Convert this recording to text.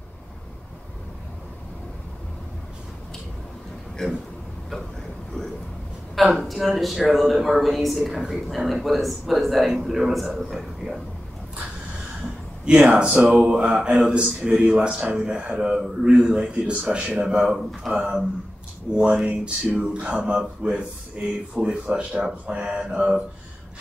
And go ahead. Do you want to just share a little bit more when you say concrete plan, like what does that include or what does that look like for you? Yeah, so I know this committee last time we met had a really lengthy discussion about wanting to come up with a fully fleshed out plan of